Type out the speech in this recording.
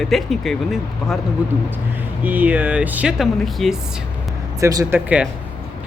Техніка, і вони гарно будують. І ще там у них є, це вже таке.